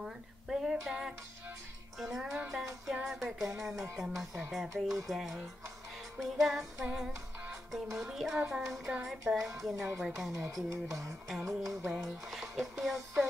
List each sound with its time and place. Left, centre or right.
0.0 s speech: centre
2.9 s music: centre
3.5 s speech: centre
9.3 s speech: centre
9.6 s speech: centre
10.3 s speech: right
11.9 s speech: centre